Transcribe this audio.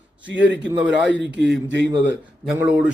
സ്വീകരിക്കുന്നവരായിരിക്കുകയും ചെയ്യുന്നത് ഞങ്ങളോട്.